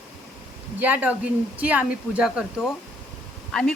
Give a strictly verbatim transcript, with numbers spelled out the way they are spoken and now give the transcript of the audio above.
या डॉगींची आम्ही पूजा करतो. आम्ही.